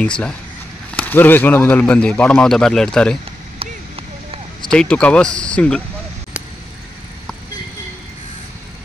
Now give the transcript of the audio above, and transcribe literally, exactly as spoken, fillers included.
இன்னிங்ஸில் இவர் ஃபேஸ் பண்ண முதல் பந்து bottom of the battle எடுத்தார். Straight to covers, single.